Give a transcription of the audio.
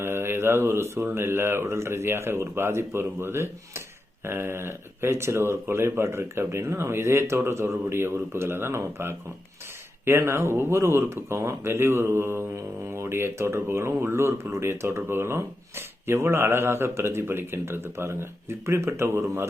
ஏதாவது ஒரு சூழ்நிலை உடல் ரீதியாக ஒரு பாதிப்பு வரும்போது பேச்சில் ஒரு குறைபாடு இருக்குது அப்படின்னா நம்ம இதயத்தோடு தொடர்புடைய உறுப்புகளை தான் நம்ம பார்க்கணும். ஏன்னா ஒவ்வொரு உறுப்புக்கும் வெளியுடைய தொடர்புகளும் உள்ளுறுப்புகளுடைய தொடர்புகளும் எவ்வளோ அழகாக பிரதிபலிக்கின்றது பாருங்கள். இப்படிப்பட்ட ஒரு